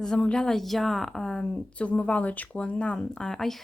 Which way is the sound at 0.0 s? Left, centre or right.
Centre.